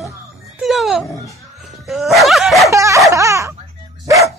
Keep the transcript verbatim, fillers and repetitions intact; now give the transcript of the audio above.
Tingnan mo.